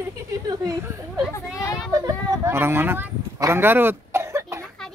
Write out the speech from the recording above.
Orang mana? Orang Garut.